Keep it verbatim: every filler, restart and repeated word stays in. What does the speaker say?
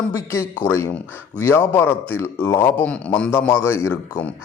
நம்பிக்கை குறையும். வியாபாரத்தில் லாபம் மந்தமாக இருக்கும்.